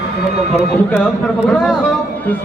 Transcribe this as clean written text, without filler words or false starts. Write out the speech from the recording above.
그럼 한번 바로 가볼까요? 바로 가볼까요?